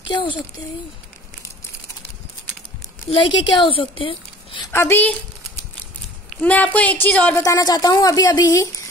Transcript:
क्या हो सकते हैं, लाइक ये क्या हो सकते हैं। अभी मैं आपको एक चीज़ और बताना चाहता हूँ। अभी अभी ही।